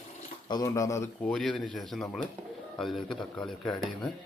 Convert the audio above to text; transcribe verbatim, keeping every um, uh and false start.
അതുകൊണ്ടാണ് അത് കോരിയതിന് ശേഷം നമ്മൾ അതിലേക്ക് തക്കാളിയൊക്കെ ആഡ് ചെയ്യുന്നത്.